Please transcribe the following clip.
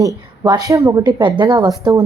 వర్షం ఒకటి పెద్దగా వస్తూ.